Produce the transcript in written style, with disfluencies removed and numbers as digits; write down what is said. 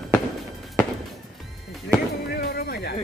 Jenenge pemune loro Mas ya.